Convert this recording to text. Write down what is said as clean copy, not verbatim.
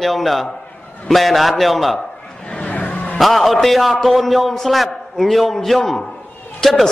ញោមណាមែនអត់ញោម? អឧទាហរណ៍កូនញោមស្លាប់ ញោមយំចិត្ត។